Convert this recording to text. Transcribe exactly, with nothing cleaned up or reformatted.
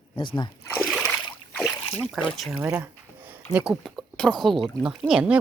Не знаю. Ну, коротше говоря, не куп... прохолодно. Ні, ну.